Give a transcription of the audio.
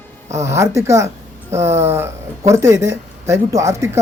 ಆರ್ಥಿಕ ಕೊರತೆ ಇದೆ. ದಯವಿಟ್ಟು ಆರ್ಥಿಕ.